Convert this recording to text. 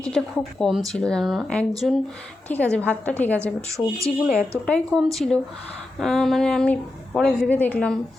এটা খুব কম ছিল জানো না, একজন ঠিক আছে, ভাতটা ঠিক আছে, বাট সবজিগুলো এতটাই কম ছিল, মানে আমি পরে ভেবে দেখলাম।